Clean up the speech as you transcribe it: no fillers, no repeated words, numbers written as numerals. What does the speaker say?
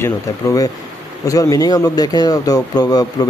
होता है। उसके बाद मीनिंग हम लोग देखें तो।